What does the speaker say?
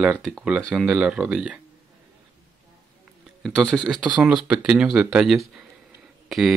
La articulación de la rodilla. Entonces estos son los pequeños detalles que